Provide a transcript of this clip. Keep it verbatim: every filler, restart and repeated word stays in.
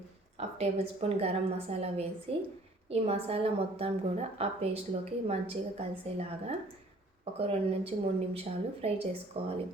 Half table spoon garam masala వేసి ఈ మసాలా మొత్తం కూడా ఆ పేస్ట్లోకి మంచిగా కలిసేలాగా ఒక రెండు నుంచి మూడు నిమిషాలు ఫ్రై చేసుకోవాలి.